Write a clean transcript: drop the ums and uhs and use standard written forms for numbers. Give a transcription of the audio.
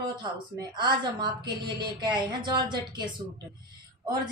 Cloth house में। आज हम आपके लिए लेके आए हैं जॉर्जेट के सूट। और।